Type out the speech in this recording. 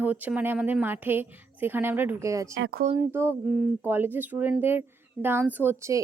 হচ্ছে মানে আমাদের মাঠে, সেখানে আমরা ঢুকে গেছি। এখন তো কলেজের স্টুডেন্টদের ডান্স হচ্ছে।